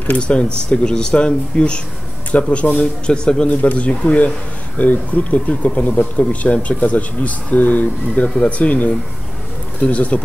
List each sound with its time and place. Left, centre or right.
0.2 s speech: centre